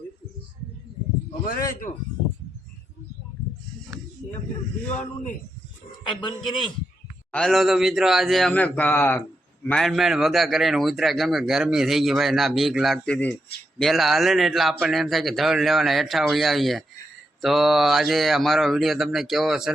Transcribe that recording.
ખબર હે તું? પીવાનું નહીં. એ બંધ કરી. હાલો તો મિત્રો, આજે અમે માંડ માંડ વગા કરીને ઉતર્યા, કેમ કે ગરમી થઈ ગઈ ભાઈ, ના બીક લાગતી હતી. બેલા હાલે ને એટલે આપણને એમ થાય કે ધડ લેવાના હેઠા હોઈ આવીએ. તો આજે અમારો વિડીયો તમને કેવો સરસ.